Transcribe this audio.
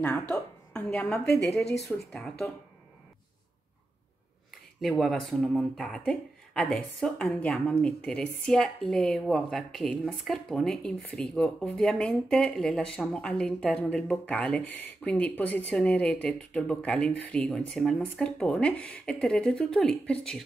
Andiamo a vedere il risultato. Le uova sono montate. Adesso andiamo a mettere sia le uova che il mascarpone in frigo. Ovviamente le lasciamo all'interno del boccale, quindi posizionerete tutto il boccale in frigo insieme al mascarpone e terrete tutto lì per circa